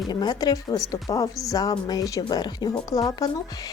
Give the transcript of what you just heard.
мм виступав за межі верхнього клапану.